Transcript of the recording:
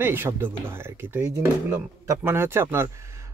এই শব্দগুলো হয় আর কি। তো এই জিনিসগুলো তার মানে হচ্ছে আপনার